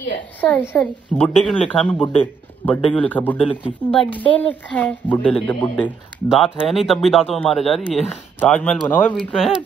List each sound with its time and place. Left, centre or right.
0.4 s speech: centre